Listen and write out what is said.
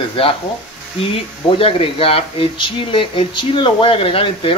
De ajo y voy a agregar el chile. El chile lo voy a agregar entero.